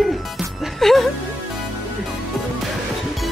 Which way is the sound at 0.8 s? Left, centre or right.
Centre.